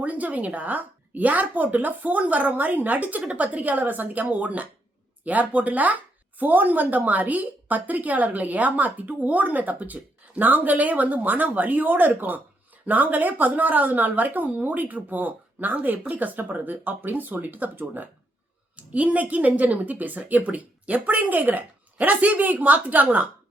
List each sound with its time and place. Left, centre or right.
0.0 s a woman's voice: right